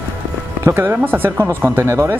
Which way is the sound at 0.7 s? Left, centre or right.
Right.